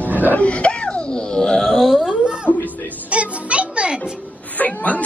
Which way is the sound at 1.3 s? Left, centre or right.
Left.